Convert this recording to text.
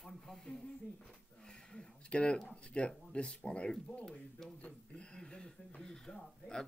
Let's get this one out.